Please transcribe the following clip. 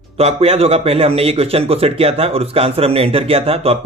तो आपको याद होगा पहले हमने ये क्वेश्चन को सेट किया था और उसका आंसर हमने एंटर किया था। तो आपको